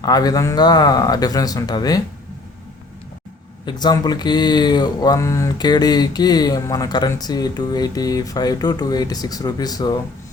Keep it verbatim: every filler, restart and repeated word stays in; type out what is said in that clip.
ఆ విధంగా డిఫరెన్స్ ఉంటుంది. ఎగ్జాంపుల్కి వన్ కేడీకి మన currency two eighty five to two eighty six rupees.